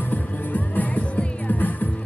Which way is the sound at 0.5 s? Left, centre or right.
Left.